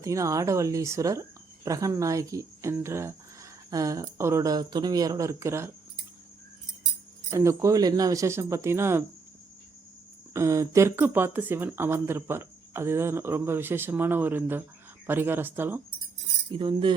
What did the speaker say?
பார்த்திங்கன்னா ஆடவல்லீஸ்வரர் பிரகன்நாயகி என்ற அவரோட துணைவியாரோடு இருக்கிறார். இந்த கோவில் என்ன விசேஷம் பார்த்திங்கன்னா, தெற்கு பார்த்து சிவன் அமர்ந்திருப்பார். அதுதான் ரொம்ப விசேஷமான ஒரு இந்த பரிகார ஸ்தலம். இது வந்து.